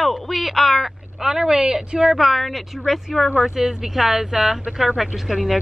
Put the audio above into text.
We are on our way to our barn to rescue our horses because the chiropractor's coming there.